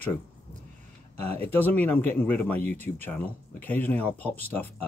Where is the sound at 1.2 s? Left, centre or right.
Right.